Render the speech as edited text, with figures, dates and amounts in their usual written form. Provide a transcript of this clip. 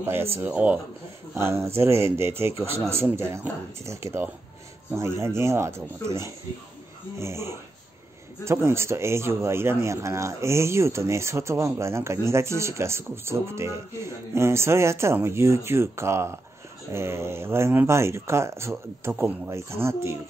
かやつを、0円で提供しますみたいなこと言ってたけど、まあ、いらねえわと思ってね。特にちょっと au はいらねえやかな。au とね、ソフトバンクはなんか苦手意識がすごく強くて、それやったらもう UQ か、Y モバイルか、ドコモがいいかなっていう。